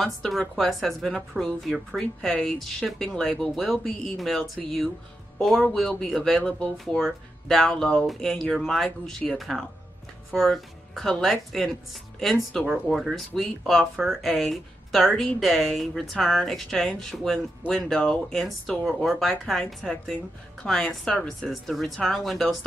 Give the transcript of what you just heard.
Once the request has been approved, your prepaid shipping label will be emailed to you or will be available for download in your MyGucci account. For collect in-store orders, we offer a 30-day return exchange window in store or by contacting client services. The return window